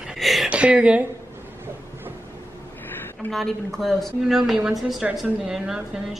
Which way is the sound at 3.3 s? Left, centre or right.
Centre.